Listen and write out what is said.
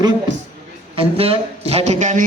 Group यांचं ह्या ठिकाणी.